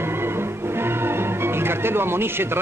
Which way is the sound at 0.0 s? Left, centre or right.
Right.